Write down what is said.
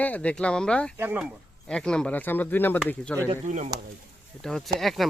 দেখলাম আমরা এক নম্বর। এক নাম্বার। আচ্ছা, আমরা দুই নাম্বার দেখি, চলেন। এটা দুই নম্বর ভাই। এটা হচ্ছে এক নাম্বার।